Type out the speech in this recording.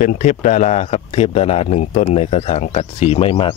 เป็นเทพดาราครับเทพดาราหนึ่งต้นในกระถางกัดสีไม่มาก